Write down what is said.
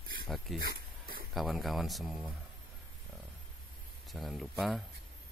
bagi kawan-kawan semua. Jangan lupa.